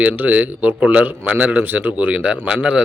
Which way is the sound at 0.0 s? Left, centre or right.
Right.